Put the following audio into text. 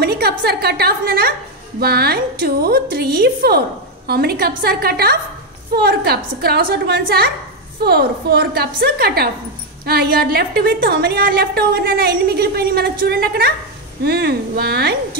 Many cups are cut off, Nana? 1, 2, 3, 4. How many cups are cut off? 4 cups. Cross out ones are 4. 4 cups cut off. You are left with how many are left over, Nana? ఎన్ని మిగిలిపోయినాయి మనకు చూడండి అక్కడ. 1,